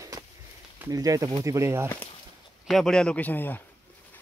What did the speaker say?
मिल जाए तो बहुत ही बढ़िया यार, क्या बढ़िया लोकेशन है यार।